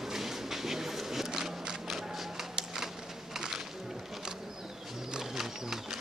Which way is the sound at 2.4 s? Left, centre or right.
Centre.